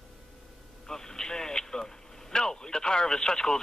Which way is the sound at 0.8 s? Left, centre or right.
Centre.